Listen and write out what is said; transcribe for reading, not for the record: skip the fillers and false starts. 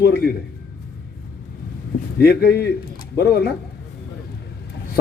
वर लीड आहे एकही, बरोबर ना?